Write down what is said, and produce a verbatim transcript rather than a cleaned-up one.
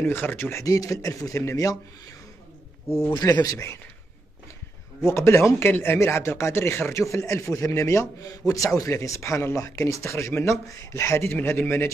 يخرجوا الحديد في ألف وثمانمائة وثلاثة وسبعين، وقبلهم كان الأمير عبد القادر يخرجوا في ألف وثمانمائة وتسعة وثلاثين. سبحان الله، كان يستخرج منا الحديد من هذو المناجم.